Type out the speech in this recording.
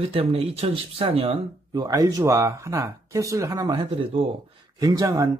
그렇기 때문에 2014년 요 알주와 하나, 캡슐 하나만 하더라도 굉장한